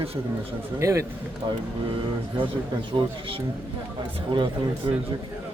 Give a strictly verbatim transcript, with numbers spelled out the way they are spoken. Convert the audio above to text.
Yaşadım geçen sene. Evet. Yani, e, gerçekten çoğu kişinin hani spor hayatını bitirebilecek.